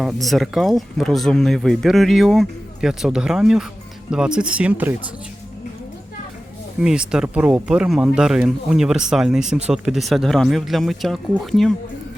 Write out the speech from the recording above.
Дзеркал, розумний вибір Ріо, 500 грамів, 27,30. Містер Пропер, мандарин універсальний, 750 грамів для миття кухні.